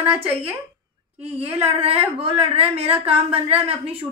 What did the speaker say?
होना चाहिए कि ये लड़ रहा है, वो लड़ रहा है, मेरा काम बन रहा है, मैं अपनी।